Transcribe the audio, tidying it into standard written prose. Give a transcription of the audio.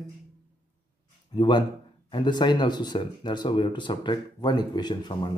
1, and the sign also same. That's why we have to subtract one equation from another.